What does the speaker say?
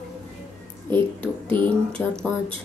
1 2 3 4 5।